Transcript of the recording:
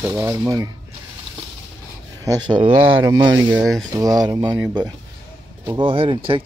A lot of money. That's a lot of money, guys. A lot of money, but we'll go ahead and take